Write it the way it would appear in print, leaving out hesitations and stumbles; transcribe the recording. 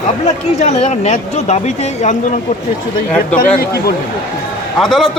আপনারা কি জানেন, যারা ন্যায্য দাবিতে এই আন্দোলন করতে এসেছে, তাই গ্রেপ্তারি নিয়ে কি বলবেন? আদালত।